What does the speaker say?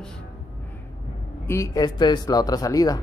Y esta es la otra salida.